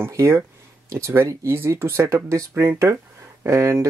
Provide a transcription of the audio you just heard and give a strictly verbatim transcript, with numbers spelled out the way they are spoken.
Here it's very easy to set up this printer, and